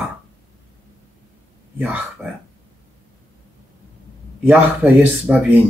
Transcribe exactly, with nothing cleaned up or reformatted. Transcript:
Jahwe. Jahwe jest zbawieniem.